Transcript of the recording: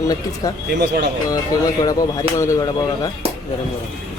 नक्कीच खा. Famous vada pav. Famous vada pav, भारी बनवतात वडापाव काका, गरम गरम.